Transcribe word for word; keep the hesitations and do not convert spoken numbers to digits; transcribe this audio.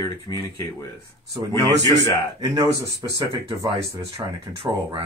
To communicate with. When So it knows you do that, this, it knows a specific device that it's trying to control, right?